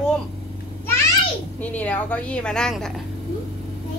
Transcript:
อุ้ม นี่แล้วเอาเก้าอี้มานั่งเถอะ